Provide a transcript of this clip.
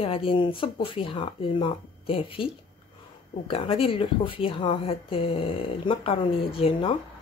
غادي نصبوا فيها الماء دافي وغادي نلوحوا فيها هاد المقارونيه ديالنا.